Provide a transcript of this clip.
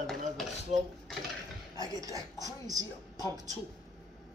When I go slow, I get that crazy pump too.